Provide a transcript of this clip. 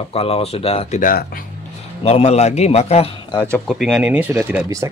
Kalau sudah tidak normal lagi, maka cop kupingan ini sudah tidak bisa.